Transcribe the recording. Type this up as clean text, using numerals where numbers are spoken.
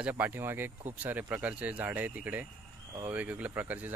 माझ्या पाठीमागे खूप सारे प्रकारचे झाडे आहेत इकडे, वेगवेगळ्या प्रकारचे.